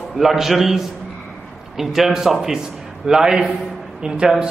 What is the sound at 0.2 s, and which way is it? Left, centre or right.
A man's voice, centre.